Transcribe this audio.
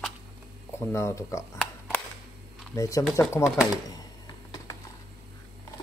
こんなのとか、めちゃめちゃ細かい。